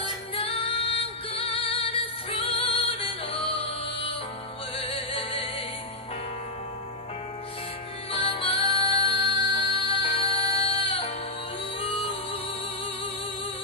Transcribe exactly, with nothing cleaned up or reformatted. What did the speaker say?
Now I'm gonna throw it all away. Mama. Ooh.